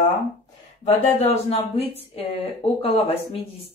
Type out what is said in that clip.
Вода должна быть около 80.